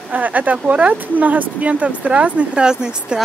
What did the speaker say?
Это город, много студентов с разных-разных стран.